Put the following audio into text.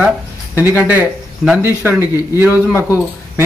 ఎందుకంటే నందీశ్వరునికి ఈరోజు మాకు.